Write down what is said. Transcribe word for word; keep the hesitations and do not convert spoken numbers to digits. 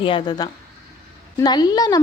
மரியாதை தான். நல்லா நம்ம.